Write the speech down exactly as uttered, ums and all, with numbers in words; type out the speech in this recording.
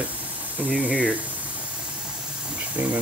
You can hear it steaming.